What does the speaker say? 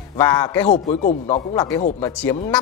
Và cái hộp cuối cùng nó cũng là cái hộp mà chiếm